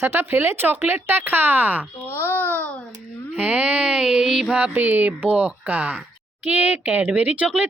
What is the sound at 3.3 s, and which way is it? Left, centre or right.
Speech, right.